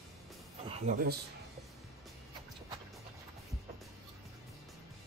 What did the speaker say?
Now this.